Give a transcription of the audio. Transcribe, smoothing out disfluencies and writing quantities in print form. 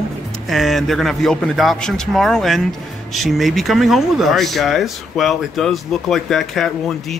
And they're going to have the open adoption tomorrow, and she may be coming home with us. All right, guys. Well, it does look like that cat will indeed